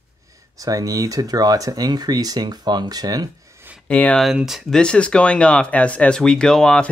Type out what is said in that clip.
So I need to draw it's an increasing function. And this is going off as we go off.